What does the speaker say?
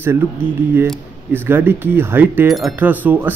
से लुक दी गई है। इस गाड़ी की हाइट है 1880।